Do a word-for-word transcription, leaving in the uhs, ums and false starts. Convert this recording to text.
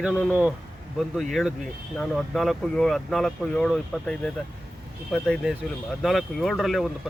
ನಾನು ಬಂದು ಹೇಳಿದ್ವಿ. ನಾನು ಹದಿನಾಲ್ಕು ಏಳು ಹದಿನಾಲ್ಕು ಏಳು ಇಪ್ಪತ್ತೈದನೇ ಇಪ್ಪತ್ತೈದನೇ ಇಸ್ವಿಲಿ ಹದಿನಾಲ್ಕು ಏಳರಲ್ಲೇ ಒಂದು.